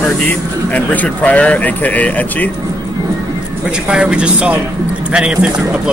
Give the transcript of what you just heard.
Heat, and Richard Pryor, aka Etchie. Richard Pryor, we just saw, depending if they upload.